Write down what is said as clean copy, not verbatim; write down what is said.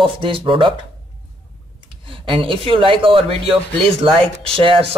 Of this product. And if you like our video, please like, share,